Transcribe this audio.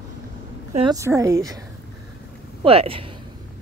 That's right. What?